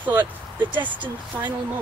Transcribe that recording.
Thought the destined final moment.